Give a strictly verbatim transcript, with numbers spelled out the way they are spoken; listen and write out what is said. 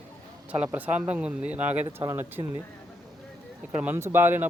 చాలా ప్రశాంతంగా ఉంది. నాకైతే చాలా నచ్చింది. ఇక్కడ మనసు బాగాలేనప్పుడు.